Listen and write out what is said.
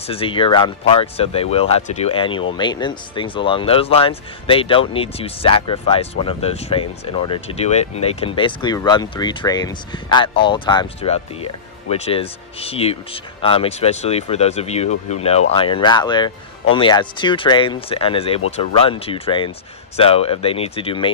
This is a year-round park, so they will have to do annual maintenance, things along those lines. They don't need to sacrifice one of those trains in order to do it, and they can basically run 3 trains at all times throughout the year, which is huge, especially for those of you who know Iron Rattler only has 2 trains and is able to run 2 trains. So if they need to do maintenance